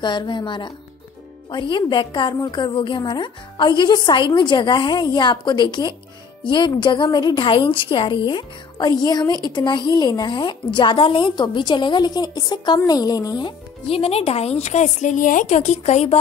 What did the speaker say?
Curve है हमारा। और ये बैक का आर्महोल कर्व हो गया हमारा। और ये जो साइड में जगह है ये आपको देखिए, ये जगह मेरी 2.5 इंच की आ रही है और ये हमें इतना ही लेना है। ज़्यादा लें तो भी चलेगा लेकिन इससे कम नहीं लेनी है। ये मैंने 2.5 इंच का इसलिए लिया है क्योंकि कई बार